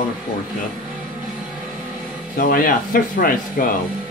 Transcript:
Other Porsche. So yeah, 6th race go.